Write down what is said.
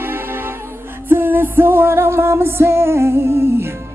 To listen what our mama say.